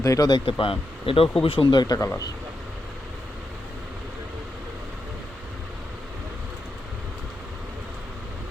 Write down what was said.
এটাও দেখতে পারেন, এটাও খুবই সুন্দর একটা কালার।